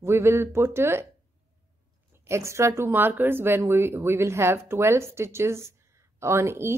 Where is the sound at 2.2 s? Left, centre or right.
Right.